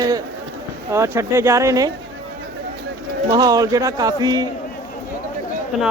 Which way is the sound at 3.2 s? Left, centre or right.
Centre.